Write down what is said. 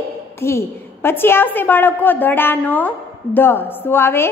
થી. પછી આવશે બાળકો દડાનો દ. શું આવે?